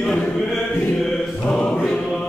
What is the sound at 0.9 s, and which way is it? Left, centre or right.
Choir, centre.